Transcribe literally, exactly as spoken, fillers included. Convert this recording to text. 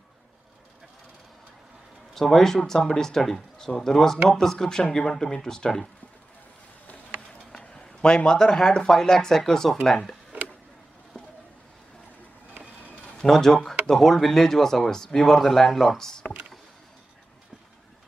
So why should somebody study? So there was no prescription given to me to study. My mother had five lakhs acres of land. No joke, the whole village was ours. We were the landlords.